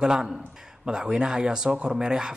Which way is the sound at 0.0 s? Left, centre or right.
Centre.